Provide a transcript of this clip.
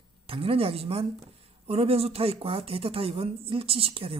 당연한 이야기지만 언어 변수 타입과 데이터 타입은 일치시켜야 되고.